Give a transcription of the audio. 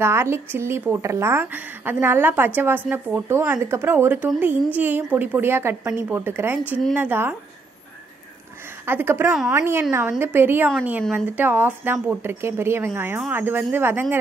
Garlic chilli போட்டுடலாம். அது நல்லா பச்சை வாசனை போட்டும். அதுக்கப்புறம் ஒரு துண்டு இஞ்சியையும் பொடி பொடியாக கட் பண்ணி போட்டுக்கிறேன் சின்னதாக. அதுக்கப்புறம் ஆனியன் நான் வந்து பெரிய ஆனியன் வந்துட்டு ஆஃப் தான் போட்டிருக்கேன், பெரிய வெங்காயம். அது வந்து வதங்குற.